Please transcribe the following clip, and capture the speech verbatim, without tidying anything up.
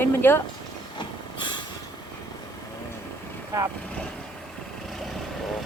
มันเยอะ ครับ โอ